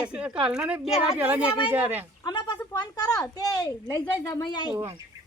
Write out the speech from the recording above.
કાલના ને 2 દાડા પહેલા નીકળી જાય રે. હમણાં પાછું ફોન કરો તે લઈ જાય જમાઈ આવી. ઓવે.